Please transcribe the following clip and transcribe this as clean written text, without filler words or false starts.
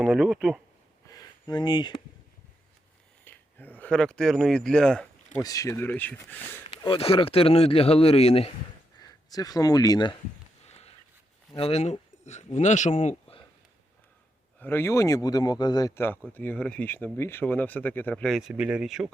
Нальоту на ній, характерної для, ось ще, до речі, от характерної для галерини. Це фламуліна. Але ну, в нашому районі, будемо казати так, от географічно більше, вона все-таки трапляється біля річок.